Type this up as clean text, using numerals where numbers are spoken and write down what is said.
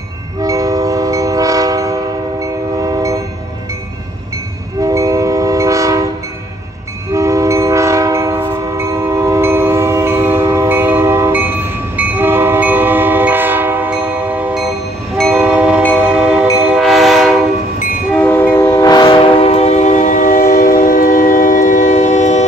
(no speech)